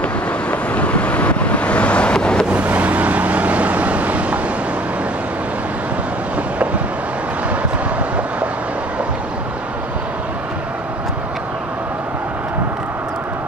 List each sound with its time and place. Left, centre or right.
0.5 s vehicle: left
2.1 s vehicle: centre
2.5 s vehicle: right